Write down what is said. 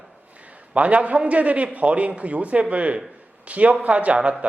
만약 형제들이 버린 그 요셉을 기억하지 않았다.